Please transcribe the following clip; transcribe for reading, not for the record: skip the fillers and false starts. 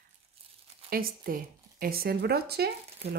Este es el broche, que lo